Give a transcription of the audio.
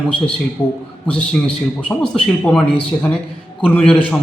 মোষের শিল্প, মোষের সিংহের শিল্প, সমস্ত শিল্প আমরা নিয়ে এসেছি এখানে। কুলমিজোরের।